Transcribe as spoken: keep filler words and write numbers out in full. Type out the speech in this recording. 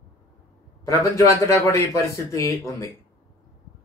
ప్రపంచం అంతటా కూడా ఈ పరిస్థితి ఉంది.